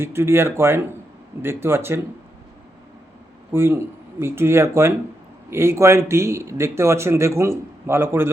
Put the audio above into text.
ভিক্টোরিয়ার কয়েন দেখতে পাচ্ছেন, কুইন ভিক্টোরিয়ার কয়েন। এই কয়েনটি দেখতে পাচ্ছেন, দেখুন ভালো করে।